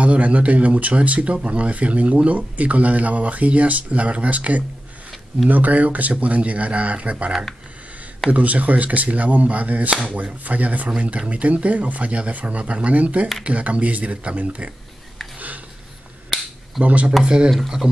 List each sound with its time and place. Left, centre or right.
0.0 s speech: right
15.3 s a sound: right
16.8 s speech: right
17.2 s speech: right
17.5 s stir: centre